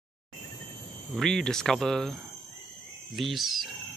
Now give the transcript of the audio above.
Rediscover these